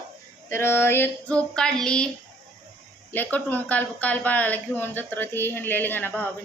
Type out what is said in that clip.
तर एक झोप काढली लय कटून काल काल बाळाला घेऊन जत्रा ती हिंडलेली गाणा भावा.